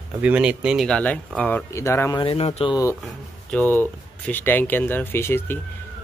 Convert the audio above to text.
अभी मैंने इतने निकाला है। और इधर हमारे ना तो जो फिश टैंक के अंदर फिशेस थी।